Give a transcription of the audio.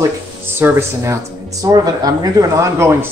Service announcement. Sort of, I'm going to do an ongoing